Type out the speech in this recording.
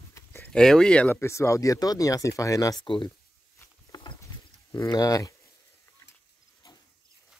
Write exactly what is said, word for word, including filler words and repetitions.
É eu e ela, pessoal, o dia todinho assim fazendo as coisas. Ai.